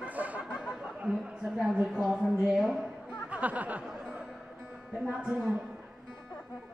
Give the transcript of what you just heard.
Sometimes we call from jail, but not tonight.